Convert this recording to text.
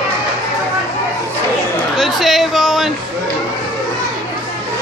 Good save, Owen.